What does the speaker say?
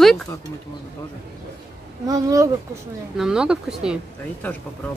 Намного вкуснее. Намного вкуснее? Да и тоже попробуй.